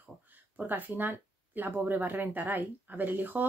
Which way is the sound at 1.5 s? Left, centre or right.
Right.